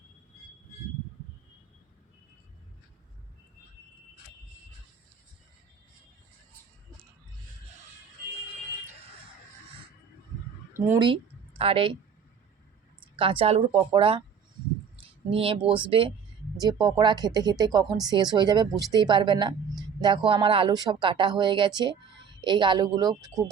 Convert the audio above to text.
মুড়ি আর এই কাঁচা আলুর পকোড়া নিয়ে বসবে, যে পকোড়া খেতে খেতে কখন শেষ হয়ে যাবে বুঝতেই পারবে না। দেখো আমার আলু সব কাটা হয়ে গেছে। এই আলুগুলো খুব।